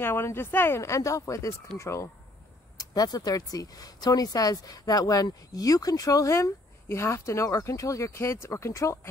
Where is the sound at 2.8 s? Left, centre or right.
Left.